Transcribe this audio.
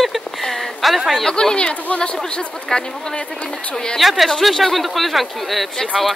Ale fajnie było. Ogólnie nie wiem, to było nasze pierwsze spotkanie, w ogóle ja tego nie czuję. Ja też czuję się, jakbym do koleżanki przyjechała.